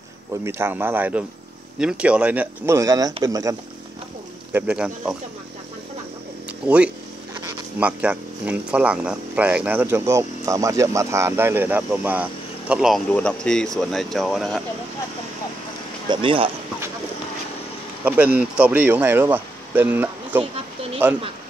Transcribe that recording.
โอ้ยมีทางม้าลายด้วยนี่มันเกี่ยวอะไรเนี่ยเหมือนกันนะเป็นเหมือนกัน ครับผม แบบเดียวกันอ๋อ จะหมักจากมันฝรั่งครับผม อุ้ยหมักจากมันฝรั่งนะแปลกนะท่านผู้ชมก็สามารถที่จะมาทานได้เลยนะครับเรามาทดลองดูนะครับที่สวนนายจอนะฮะ จะรสชาติกลมกล่อมครับ แบบนี้ฮะแล้วเป็นสตรอเบอรี่อยู่ข้างในหรือเปล่าเป็น ไม่ใช่ครับตัวนี้ เออ จะหมัก